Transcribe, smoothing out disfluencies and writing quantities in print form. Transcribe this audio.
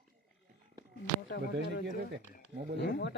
મોટા મોટા.